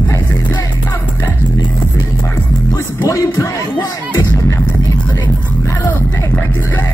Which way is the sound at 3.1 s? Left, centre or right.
Left.